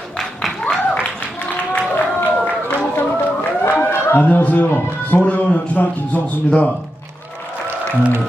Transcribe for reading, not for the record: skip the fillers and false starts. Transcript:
안녕하세요. 서울의 밤 연출한 김성수입니다.